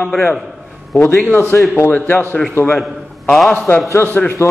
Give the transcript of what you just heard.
Бряжа. Подигна се и полетя срещу мен, а аз търча срещу